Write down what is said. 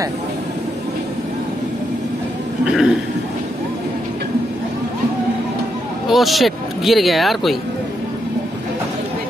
Oh shit, गिर गया यार कोई।